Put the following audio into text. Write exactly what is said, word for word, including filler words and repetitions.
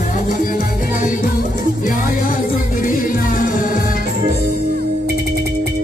या या सुंदरीला.